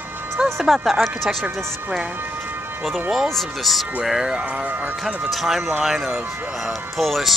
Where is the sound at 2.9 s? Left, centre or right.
Centre.